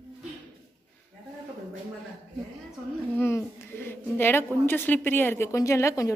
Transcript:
இந்த இடம் கொஞ்சம் ஸ்லிப்பரியாக இருக்குது, கொஞ்சம் இல்லை கொஞ்சம்.